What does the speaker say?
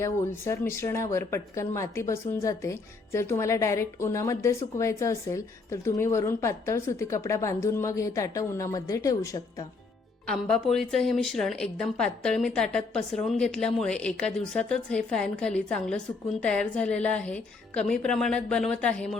या ओलसर मिश्रणावर पटकन माती बसून जाते. जर तुम्हाला डायरेक्ट उन्हामध्ये सुकवायचं असेल तर तुम्ही वरून पातळ सुती कपडा बांधून मग हे ताटं उन्हामध्ये ठेवू शकता. आंबा पोळीचं हे मिश्रण एकदम पातळ मी ताटात पसरवून घेतल्यामुळे एका दिवसातच हे फॅनखाली चांगलं सुकून तयार झालेलं आहे. कमी प्रमाणात बनवत आहे.